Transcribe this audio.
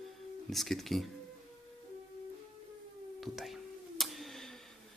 Dyskietki tutaj.